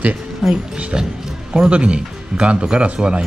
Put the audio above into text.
て、はい、下に。この時にガンとガラス吸わない。